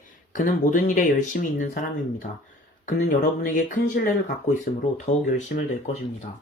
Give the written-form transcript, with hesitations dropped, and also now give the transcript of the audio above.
그는 모든 일에 열심이 있는 사람입니다. 그는 여러분에게 큰 신뢰를 갖고 있으므로 더욱 열심을 낼 것입니다.